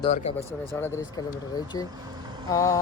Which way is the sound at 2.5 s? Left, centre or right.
Centre.